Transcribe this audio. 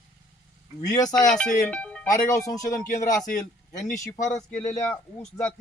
VSI असेल, पारेगाव संशोधन केंद्र असेल, यांनी शिफारस केलेल्या ऊस जाती.